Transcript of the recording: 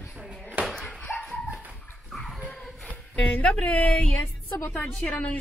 Dzień dobry, jest sobota, dzisiaj rano już.